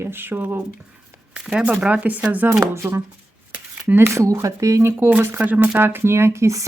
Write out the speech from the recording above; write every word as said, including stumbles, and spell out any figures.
Що треба братися за розум, не слухати нікого, скажімо так, ніякі.